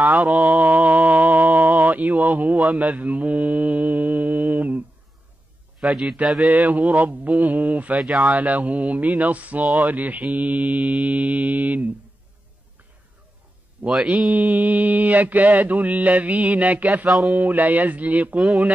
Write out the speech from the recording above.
بالعراء وهو مذموم فاجتباه ربه فجعله من الصالحين. وإن يكاد الذين كفروا ليزلقونك.